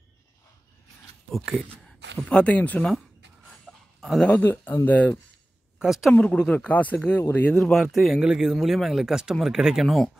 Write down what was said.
Okay, இப்போ பார்த்தீங்கன்னு சொன்னால், அதாவது அந்த கஸ்டமர் கொடுக்குற காசுக்கு ஒரு எதிர்பார்த்து எங்களுக்கு இது மூலியமாக எங்களுக்கு கஸ்டமர் கிடைக்கணும்.